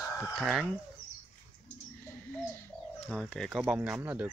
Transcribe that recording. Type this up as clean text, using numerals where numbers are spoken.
Một tháng. Rồi kệ có bông ngắm là được.